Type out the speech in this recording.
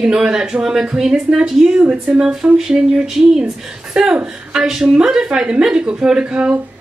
Ignore that drama queen, it's not you, it's a malfunction in your genes. So, I shall modify the medical protocol.